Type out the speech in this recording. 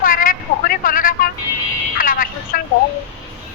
পরে পুকুরে কোনো রকম থালা বাসন টাসন ধোয়।